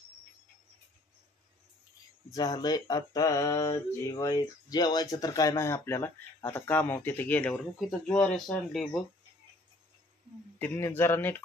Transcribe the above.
झालंय आता जेवायचं तर काय नाही आपल्याला. आता कामावर तिथे गेल्यावर हो, तिथं ज्वारी सांडली बघ, त्यांनी जरा नीट.